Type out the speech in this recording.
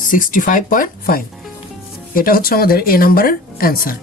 65.5। এটা হচ্ছে আমাদের এ নাম্বারের অ্যান্সার।